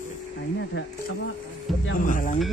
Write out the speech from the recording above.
Nah, ini ada apa yang menghalangi.